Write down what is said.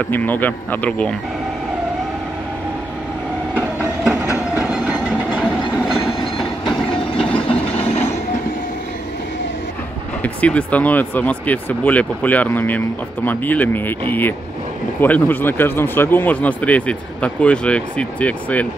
Немного о другом. Эксиды становятся в Москве все более популярными автомобилями, и буквально уже на каждом шагу можно встретить такой же Exeed TXL.